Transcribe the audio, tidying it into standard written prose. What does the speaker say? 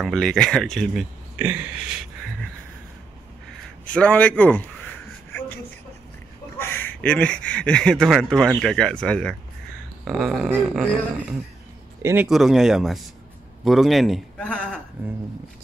Beli kayak gini. Assalamualaikum. Ini teman-teman kakak saya. Ini kurungnya ya, Mas. Burungnya ini.